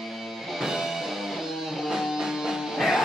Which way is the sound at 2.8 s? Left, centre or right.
Centre.